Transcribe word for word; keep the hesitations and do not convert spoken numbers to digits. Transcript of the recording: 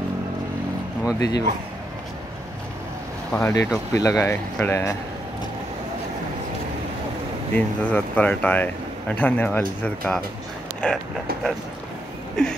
मोदी जी पहाड़ी टोपी लगाए खड़े हैं। तीन सौ सत्तर हटाए, हटाने वाली सरकार।